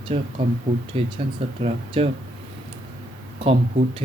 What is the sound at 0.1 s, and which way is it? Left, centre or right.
Speech, right.